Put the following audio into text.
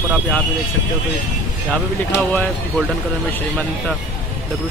पर आप यहाँ पे देख सकते हो तो यहाँ पे भी लिखा हुआ है गोल्डन कलर में श्रीमंत दगड़ू।